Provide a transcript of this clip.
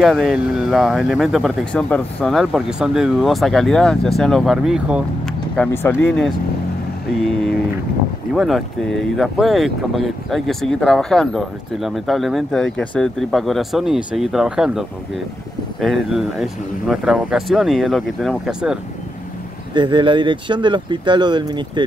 De los elementos de protección personal porque son de dudosa calidad, ya sean los barbijos, camisolines y bueno, y después como que hay que seguir trabajando, lamentablemente hay que hacer tripa corazón y seguir trabajando porque es nuestra vocación y es lo que tenemos que hacer. Desde la dirección del hospital o del ministerio.